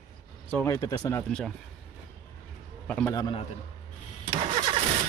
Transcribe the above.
So ngayon test na natin siya para malaman natin.